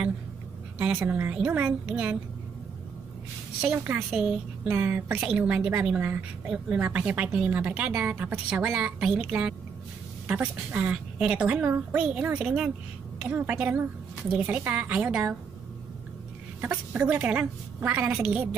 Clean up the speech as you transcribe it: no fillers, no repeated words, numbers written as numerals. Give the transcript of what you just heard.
Lalo na sa mga inuman, ganyan. Siya yung klase na pag sa inuman, di ba, may mga partner-partner, may mga barkada, tapos siya wala, tahimik lang. Tapos, reretuhan mo, uy, ano, si ganyan, ano, partneran mo. Hindi ka salita, ayaw daw. Tapos, magugulat ka na lang, kumakana na sa gilid.